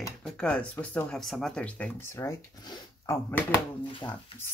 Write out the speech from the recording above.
Because we still have some other things, right? Oh, maybe I will need that.